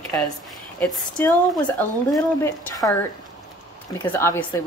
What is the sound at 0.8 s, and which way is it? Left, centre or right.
Speech, centre.